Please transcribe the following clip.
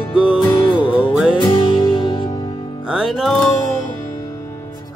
Go away. I know.